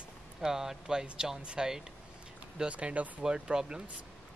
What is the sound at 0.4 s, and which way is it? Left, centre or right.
Speech, centre.